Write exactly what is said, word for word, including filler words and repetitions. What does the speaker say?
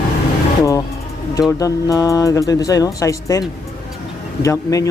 Oh, Jordan na ganito yung design, no? Size ten. Jumpman.